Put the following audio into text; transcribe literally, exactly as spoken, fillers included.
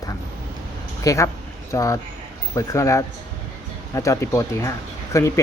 ทำโอเคครับ จอเปิดเครื่องแล้ว หน้าจอติดปกติฮะเครื่องนี้เปลี่ยน